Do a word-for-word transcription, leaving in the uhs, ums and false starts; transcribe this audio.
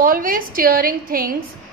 Always tearing things.